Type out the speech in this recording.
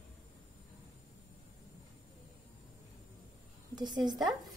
This is the